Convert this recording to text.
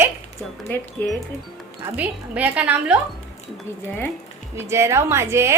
Chocolate cake. अभी भैया का नाम लो। विजय। विजयराव माझे।